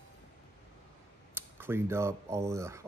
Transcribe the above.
Cleaned up all the